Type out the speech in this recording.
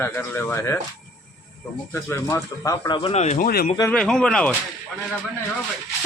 કરી લેવા છે. તો મુકેશભાઈ મસ્ત ફાફડા બનાવે. શું છે મુકેશભાઈ, શું બનાવો?